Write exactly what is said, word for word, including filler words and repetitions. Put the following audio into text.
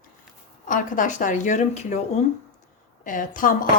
Arkadaşlar yarım kilo un, e, tam.